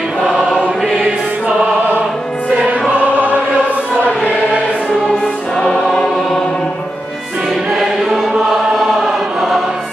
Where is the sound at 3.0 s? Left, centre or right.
Right.